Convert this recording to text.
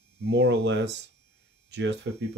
More or less just for people.